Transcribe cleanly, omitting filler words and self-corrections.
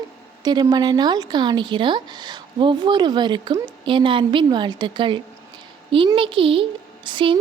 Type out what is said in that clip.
திருமண நாள் காணுகிற ஒவ்வொருவருக்கும் என் அன்பின் வாழ்த்துக்கள். இன்னைக்கு.